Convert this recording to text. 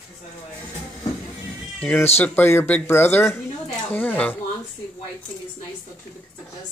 You gonna sit by your big brother? You know that, Yeah. that long sleeve white thing is nice though too because it does.